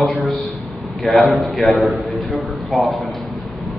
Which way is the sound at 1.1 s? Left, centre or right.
Left.